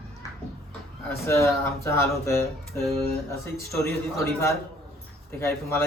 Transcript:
असं आमचा हाल होतं. तर असं एक स्टोरी होती थोडीफार. ते काय तुम्हाला.